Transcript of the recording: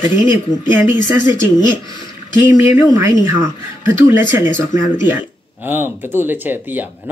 သတင်းတွေကိုပြန်ပြီးဆက်စစ်ကြည့်ရင် ဒီမြေမြှုပ်မိုင်းတွေဟာ ဘသူလက်ချက်လဲဆိုတော့ ခင်ဗျားတို့သိရလေ ဘသူလက်ချက်သိရမယ်။